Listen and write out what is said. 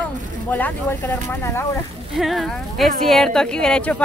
Volando igual que la hermana Laura. Es cierto, aquí hubiera hecho.